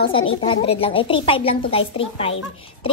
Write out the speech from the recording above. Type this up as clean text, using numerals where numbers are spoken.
1,800 lang. Eh, 3,500 lang to guys. 3,500.